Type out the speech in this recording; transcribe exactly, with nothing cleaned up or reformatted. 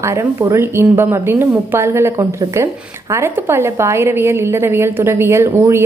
அறம், பொருள், இன்பம் அப்படின்னு முப்பால்களை கொண்டிருக்கு. அறத்துப்பாலில் பாயிரவியல், இல்லறவியல், துறவியல், ஊழியல்.